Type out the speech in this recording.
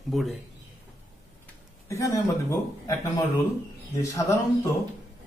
বোর্ডে। এখানে আমরা দেব 1 নম্বর রুল, যে সাধারণত